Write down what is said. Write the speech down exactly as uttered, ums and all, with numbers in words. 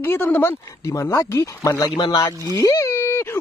Teman-teman. Di mana lagi? Mana lagi? Mana lagi?